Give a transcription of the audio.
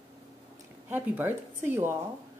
Happy birthday to you all.